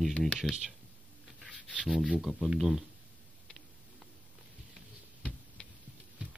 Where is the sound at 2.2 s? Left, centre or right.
Centre.